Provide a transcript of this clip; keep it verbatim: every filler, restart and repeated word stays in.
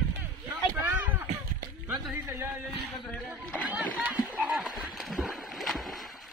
¿Cuántos hice ya? Ya hice cuántos hice.